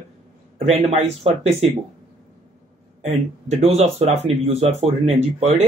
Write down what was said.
randomized for placebo. And the dose of sorafenib used was 400 mg per day.